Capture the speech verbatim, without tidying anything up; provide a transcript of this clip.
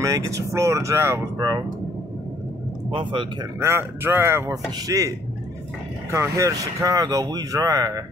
Man, get your Florida drivers, bro. Motherfucker cannot drive worth for shit. Come here to Chicago, we drive.